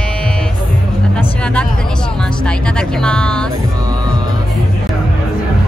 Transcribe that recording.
私はダックにしました。いただきます。